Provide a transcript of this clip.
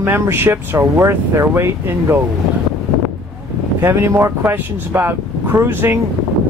Memberships are worth their weight in gold. If you have any more questions about cruising,